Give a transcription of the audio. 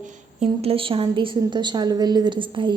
ఇంట్లో శాంతి సంతోషాలు వెల్లివిరుస్తాయి.